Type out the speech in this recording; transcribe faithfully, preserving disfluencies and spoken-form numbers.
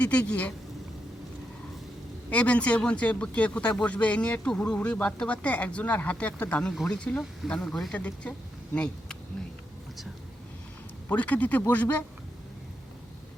দিতে গিয়ে এ বেঞ্চে এ বেঞ্চে কে কোথায় বসবে এ নিয়ে একটু হুড়ো হুড়ি বাড়তে বাড়তে একজনের হাতে একটা দামি ঘড়ি ছিল, দামি ঘড়িটা দেখছে নেই। নেই। আচ্ছা। পরীক্ষা দিতে বসবে।